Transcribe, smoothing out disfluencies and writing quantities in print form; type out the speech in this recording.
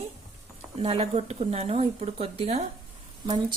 నలగొట్టుకున్నాను. ఇప్పుడు కొద్దిగా మంచి